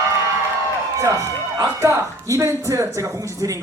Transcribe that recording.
자, 아까 이벤트 제가 공지 드린.